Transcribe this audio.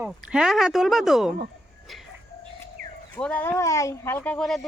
হ্যাঁ হ্যাঁ তুলবা তো। ও দাদা ভাই, হালকা করে।